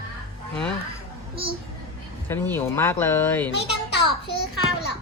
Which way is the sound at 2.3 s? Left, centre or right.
Centre.